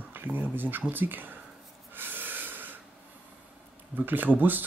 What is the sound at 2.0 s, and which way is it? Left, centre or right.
Snort, right.